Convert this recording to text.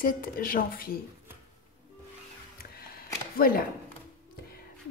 7 janvier. Voilà.